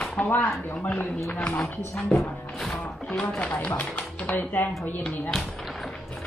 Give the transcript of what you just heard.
เพราะว่าเดี๋ยวมะรืนนี้แล้วน้องที่ช่างจะมาทำก็คิดว่าจะไปบอกจะไปแจ้งเขาเย็นนี้แหละ